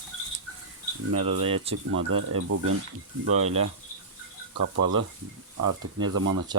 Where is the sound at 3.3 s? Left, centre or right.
Centre.